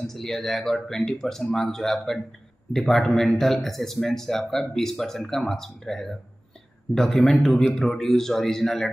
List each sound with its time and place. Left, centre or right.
0.0 s speech: centre
7.0 s speech: centre
7.2 s speech: centre